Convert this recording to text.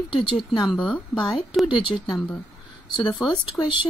Digit number by 2-digit number. So the first question.